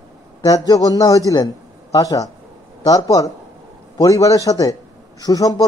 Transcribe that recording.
ত্যায্য কন্যা হয়েছিলেন আশা। তারপর পরিবারের সাথে সুসম্পর্ক।